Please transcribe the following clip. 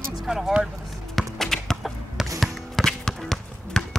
It's kind of hard, but this.